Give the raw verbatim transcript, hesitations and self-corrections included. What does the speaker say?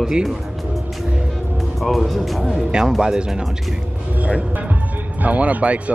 Oh, this is nice. Yeah, I'm gonna buy this right now. I'm just kidding. All right. I want a bike so.